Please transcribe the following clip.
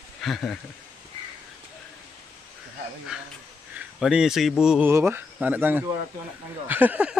Oh, ni 1000 apa? Anak tangga. 1200 anak tangga.